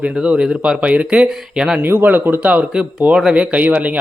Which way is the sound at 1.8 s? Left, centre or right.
Right.